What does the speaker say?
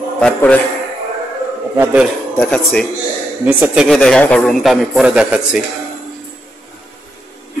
তারপরে আপনাদের দেখাচ্ছি নিচের থেকে দেখা, হলরুমটা আমি পরে দেখাচ্ছি।